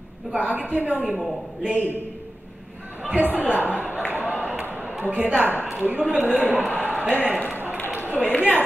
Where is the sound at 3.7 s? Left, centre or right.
Right.